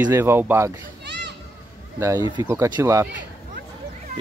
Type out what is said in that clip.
Quis levar o bagre. Daí ficou com a tilápia.